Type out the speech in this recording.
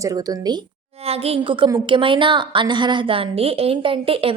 జరుగుతుంది. అలాగే ఇంకొక ముఖ్యమైన అనర్హత అండి ఏంటంటే.